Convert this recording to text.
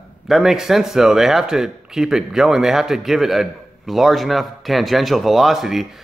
That makes sense though. They have to keep it going. They have to give it a large enough tangential velocity.